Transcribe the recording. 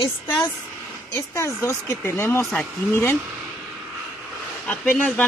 Estas dos que tenemos aquí, miren, apenas van.